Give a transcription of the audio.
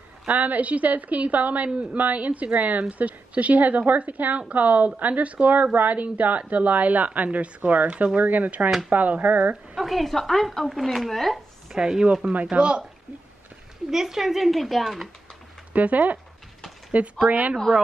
She says, can you follow my Instagram? So she has a horse account called _riding.Delilah_. So we're going to try and follow her. Okay, so I'm opening this. Okay, you open my gum. Look, this turns into gum. Does it? It's brand